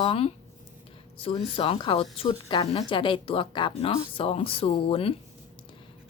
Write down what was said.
02 เข้าชุดกันเนาะจะได้ตัวกลับเนาะ20